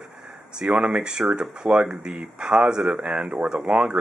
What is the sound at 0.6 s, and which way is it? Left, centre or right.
Speech, right.